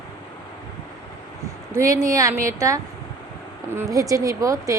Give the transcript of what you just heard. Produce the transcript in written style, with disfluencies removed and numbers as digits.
ধুয়ে নিয়ে আমি এটা ভেজে নিব।